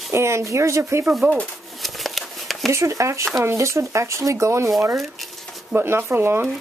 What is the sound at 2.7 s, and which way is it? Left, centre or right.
Speech, right.